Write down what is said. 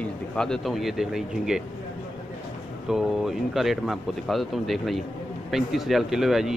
दिखा देता हूँ। ये देख लें झींगे, तो इनका रेट मैं आपको दिखा देता हूँ। देख लें जी 35 रियाल किलो है जी।